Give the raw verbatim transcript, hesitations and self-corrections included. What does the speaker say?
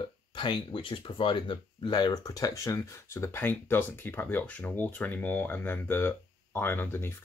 paint, which is providing the layer of protection, so the paint doesn't keep out the oxygen or water anymore, and then the iron underneath.